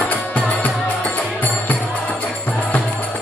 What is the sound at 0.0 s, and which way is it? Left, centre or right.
Music, left.